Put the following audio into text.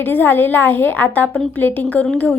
Ready झालेला आहे. आता आपण प्लेटिंग करून घेऊ.